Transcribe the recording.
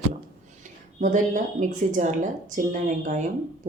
முதல்ல மிக்சி ஜாரில் சின்ன வெங்காயம்,